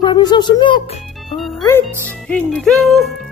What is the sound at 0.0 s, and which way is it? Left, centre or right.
Speech, centre.